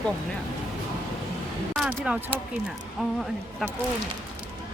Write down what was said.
ป่องเนี่ย ที่เราชอบกินอ่ะ อ๋ออันนี้ตาโก้เนี่ย